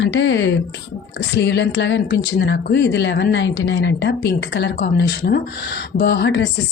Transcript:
అంటే sleeve length లాగా అనిపించింది నాకు. ఇది 1199 అంట. Pink colour combination. Boho dresses.